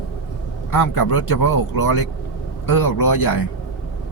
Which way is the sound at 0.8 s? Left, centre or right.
Left.